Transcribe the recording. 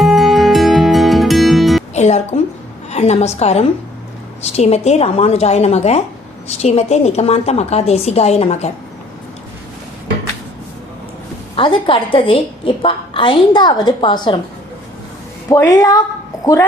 எல்லாருக்கும் நமஸ்காரம். ஸ்ரீமதே ராமானுஜாய நமக. ஸ்ரீமதே நிகமாந்த மகாதேசிகாய நமக. அதுக்கு அடுத்தது இப்போ ஐந்தாவது பாசுரம். பொல்லா.